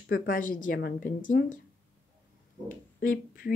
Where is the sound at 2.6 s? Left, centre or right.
Left.